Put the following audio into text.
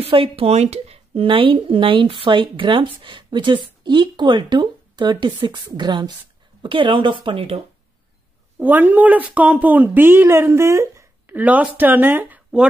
5.995 grams, which is equal to 36 grams. Okay, round off பண்ணிட்டோம். 1 mole of compound B ல இருந்து லாஸ்டான.